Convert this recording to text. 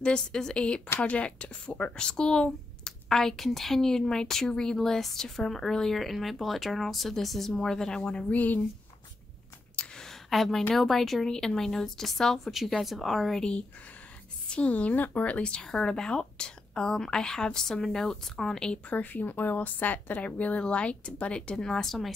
This is a project for school. I continued my to-read list from earlier in my bullet journal, so this is more that I want to read. I have my NoBuy journey and my notes to self, which you guys have already seen or at least heard about. I have some notes on a perfume oil set that I really liked, but it didn't last on my